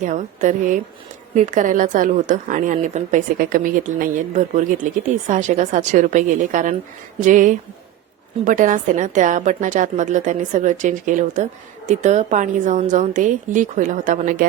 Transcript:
घ्यावं. तर हे नीट करायला चालू होतं आणि यांनी पण पैसे काही कमी घेतले नाही आहेत, भरपूर घेतले. किती, 600 का 700 रुपये गेले, कारण जे बटन असते ना, त्या बटनाच्या आतमधलं त्यांनी सगळं चेंज केलं होतं. तिथं पाणी जाऊन जाऊन ते लीक व्हायला होता म्हणा गॅस.